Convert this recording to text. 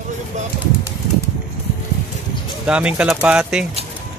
Daming kalapati.